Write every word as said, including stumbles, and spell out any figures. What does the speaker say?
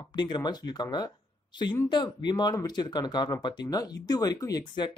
அப்படிங்கிற மாதிரி சொல்லியிருக்காங்க. ஸோ இந்த விமானம் வெடிச்சதுக்கான காரணம் பார்த்தீங்கன்னா இது வரைக்கும் எக்ஸாக்டாக.